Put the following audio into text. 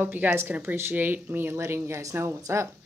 Hope you guys can appreciate me and letting you guys know what's up.